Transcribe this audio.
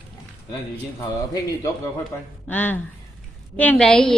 กำลังจะกินข้าวเอาเพลงนี้จบแล้วค่อยไป เพลงใดอี